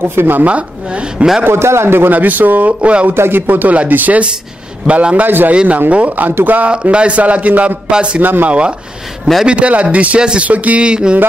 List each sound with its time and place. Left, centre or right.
0.0 s speech: right
0.5 s a man's voice: right
1.4 s a man's voice: right
2.1 s speech: right
3.2 s a man's voice: right
6.7 s a man's voice: right
8.2 s speech: right
8.5 s a man's voice: right